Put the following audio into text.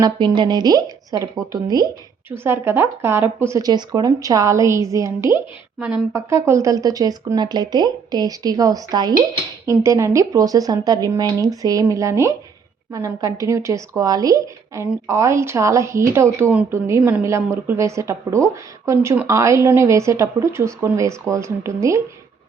పిండి అనేది సరిపోతుంది. చూసారు కదా, కారపూస చేసుకోవడం చాలా ఈజీ అండి. మనం పక్కా కొలతలతో చేసుకున్నట్లయితే టేస్టీగా వస్తాయి. ఇంతేనండి ప్రాసెస్ అంతా. రిమైనింగ్ సేమ్ ఇలానే మనం కంటిన్యూ చేసుకోవాలి. అండ్ ఆయిల్ చాలా హీట్ అవుతూ ఉంటుంది. మనం ఇలా మురుకులు వేసేటప్పుడు కొంచెం ఆయిల్లోనే వేసేటప్పుడు చూసుకొని వేసుకోవాల్సి ఉంటుంది.